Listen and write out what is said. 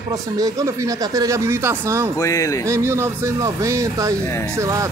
Aproximei, quando eu fiz minha carteira de habilitação. Foi ele. Em 1990 e, sei lá,